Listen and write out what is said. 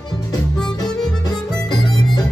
(no speech)